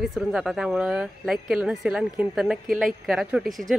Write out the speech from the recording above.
विसरून जाता, त्यामुळं लाईक केलं नसेल आणखीन तर नक्की लाईक करा. छोटीशी.